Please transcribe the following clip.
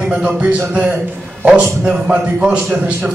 Αντιμετωπίζεται ως πνευματικός και θρησκευτικός.